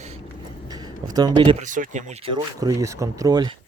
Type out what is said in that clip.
В автомобілі присутній мультируль, круїз-контроль.